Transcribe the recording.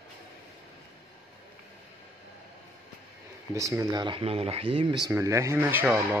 بسم الله الرحمن الرحيم. بسم الله ما شاء الله.